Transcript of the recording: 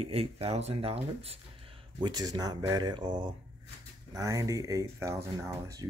$8,000, which is not bad at all. $98,000. You